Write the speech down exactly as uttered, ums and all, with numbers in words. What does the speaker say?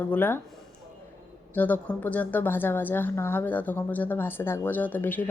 গুলা যতক্ষণ পর্যন্ত ভাজা ভাজা না হবে ততক্ষণ পর্যন্ত ভাজতে থাকবো। যত বেশি।